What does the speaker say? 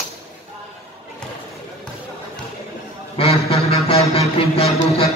First personal foul, 13 foul.